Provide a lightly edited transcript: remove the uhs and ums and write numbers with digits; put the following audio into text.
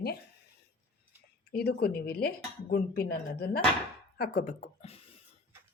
ಇದಕ್ಕೂ ನೀವಿಲ್ಲಿ ಗುಂಡು ಪಿನ್ ಅನ್ನೋದನ್ನು ಹಾಕ್ಕೋಬೇಕು.